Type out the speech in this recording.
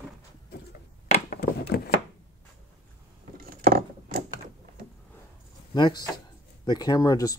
Next, the camera just